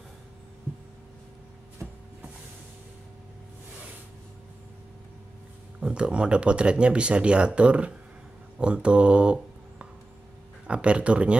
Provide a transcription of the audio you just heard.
Untuk mode potretnya bisa diatur untuk aperturnya.